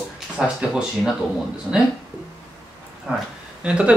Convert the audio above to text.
さしてほしいなと思うんですよね。はい。例え